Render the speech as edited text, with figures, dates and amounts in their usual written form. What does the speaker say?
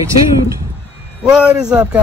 Stay tuned. What is up, guys?